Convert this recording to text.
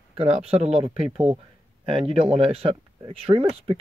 Going to upset a lot of people, and you don't want to accept extremists.